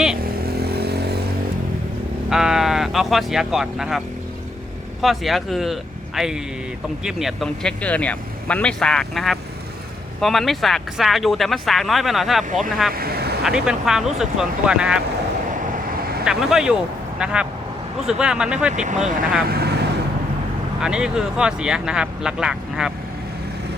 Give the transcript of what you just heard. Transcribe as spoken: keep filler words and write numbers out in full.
อ่าเอาข้อเสียก่อนนะครับ ข้อเสียคือไอ้ตรงกิ๊บเนี่ยตรง checker เนี่ยมันไม่สากนะครับ พอมันไม่สากสากอยู่แต่มันสากน้อยไปหน่อยสำหรับผมนะครับ อันนี้เป็นความรู้สึกส่วนตัวนะครับ จับไม่ค่อยอยู่นะครับ รู้สึกว่ามันไม่ค่อยติดมือนะครับ อันนี้คือข้อเสียนะครับหลักๆนะครับ